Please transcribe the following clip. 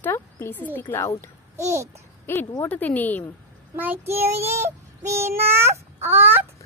Please speak loud. 8. 8. What are the name? Mercury, Venus, Earth.